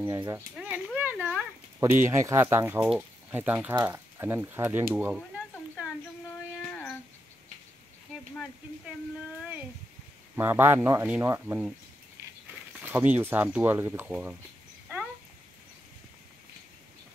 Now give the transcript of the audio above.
ไงก็ ไม่เห็นเพื่อนเหรอ พอดีให้ค่าตังเขาให้ตังค่า อันนั้นค่าเลี้ยงดูเขา โอ้ยน่าสงสารจังเลยอ่ะ เห็บหมัดกินเต็มเลย มาบ้านเนาะอันนี้เนาะมันเขามีอยู่สามตัวเลยก็ไปขอเขา เอ้า